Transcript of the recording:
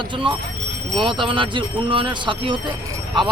জন্য মমতা ব্যানার্জির উন্নয়নের সাথী হতে।